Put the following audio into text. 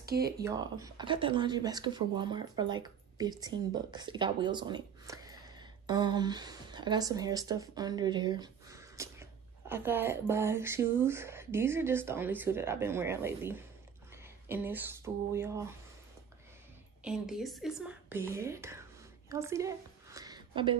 Y'all, I got that laundry basket from Walmart for like 15 bucks. It got wheels on it. I got some hair stuff under there. I got my shoes. These are just the only two that I've been wearing lately. In this stool, y'all. And this is my bed. Y'all see that? My bed.